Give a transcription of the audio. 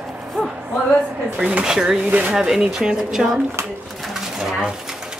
Huh. Well, it was because Are you sure you didn't have any chance of chop?